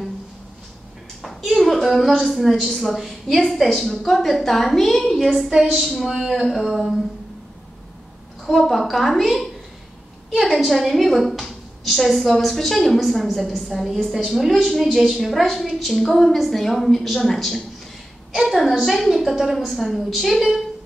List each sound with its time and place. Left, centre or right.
1.2 s a woman's voice: centre
8.5 s a woman's voice: centre